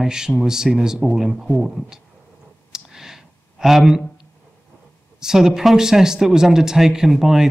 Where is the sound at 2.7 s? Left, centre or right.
Centre.